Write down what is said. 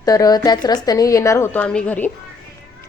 तर त्याच रस्त्याने येणार होतो आम्ही घरी.